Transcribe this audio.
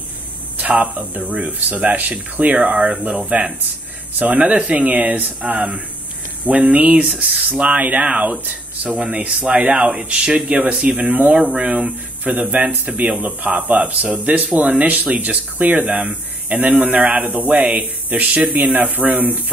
top of the roof. So that should clear our little vents. So another thing is, when these slide out, so when they slide out, it should give us even more room for the vents to be able to pop up. So this will initially just clear them, and then when they're out of the way, there should be enough room.